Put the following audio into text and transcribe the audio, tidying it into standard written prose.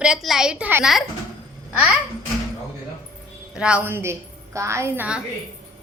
कोपऱ्यात लाईट आहे ना? आ? राहून दे. काय ना.